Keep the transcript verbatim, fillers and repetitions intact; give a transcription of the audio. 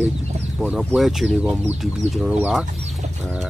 ပေါ့နော်ပွဲအခြေအနေပေါ်မူတည်ပြီးကျွန်တော်တို့ကအဲ